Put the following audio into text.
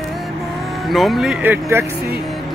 Normally a taxi.